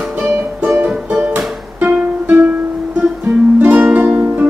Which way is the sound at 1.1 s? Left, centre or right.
Right.